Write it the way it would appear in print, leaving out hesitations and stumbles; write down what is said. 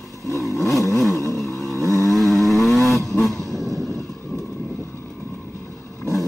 (no speech)